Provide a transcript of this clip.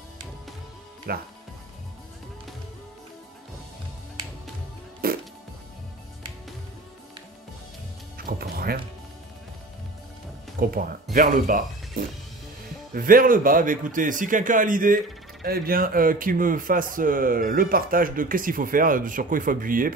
Là. Je comprends rien. Je comprends rien. Vers le bas. Vers le bas, bah écoutez, si quelqu'un a l'idée, eh bien, qu'il me fasse le partage de qu'est-ce qu'il faut faire, de sur quoi il faut appuyer.